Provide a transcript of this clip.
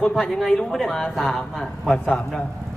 คนผ่านยังไงรู้ปะเนี่ย มาสามอ่ะ มาสามนะ